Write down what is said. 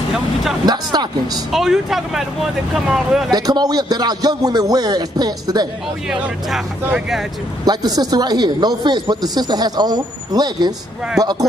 Not stockings. Oh, you talking about the ones that come all the way up? That come all the way up, that our young women wear as pants today. Oh, yeah, with the top. I got you. Like the sister right here. No offense, but the sister has on leggings. Right. But according